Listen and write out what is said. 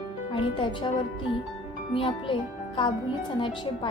आणि त्याच्यावरती मी आपले काबुली चण्याचे.